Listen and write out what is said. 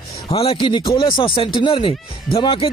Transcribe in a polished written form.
हालांकि निकोलस और सेंटनर ने धमाकेदार।